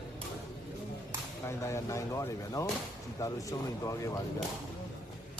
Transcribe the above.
လှိုင်သာယာနိုင်သွားတယ်ဗျနော်။ကြည်သာတို့ရှုံးနေသွားခဲ့ပါတယ်ဗျ။